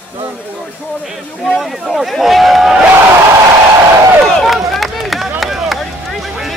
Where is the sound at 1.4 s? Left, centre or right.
Centre.